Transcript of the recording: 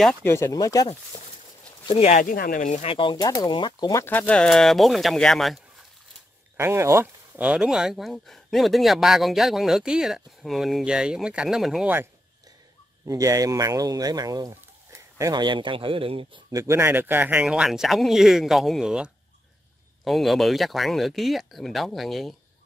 Chết chưa sình mới chết rồi. Tính ra chuyến thăm này mình hai con chết, con mắt cũng mất hết 400-500 gram rồi. Khoảng ủa đúng rồi, khoảng nếu mà tính ra ba con chết khoảng nửa ký rồi đó. Mà mình về mấy cảnh đó mình không có quay. Mình về mặn luôn, để mặn luôn. Để hồi về mình cân thử được. Được bữa nay được hang hổ hành sống với con hổ ngựa. Con hổ ngựa bự chắc khoảng nửa ký á, mình đón là vậy.